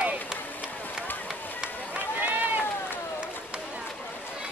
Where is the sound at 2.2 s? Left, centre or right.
Right.